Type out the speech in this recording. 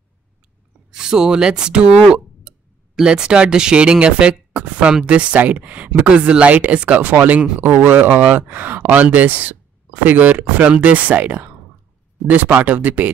So let's start the shading effect from this side, because the light is falling over on this figure from this side, this part of the page.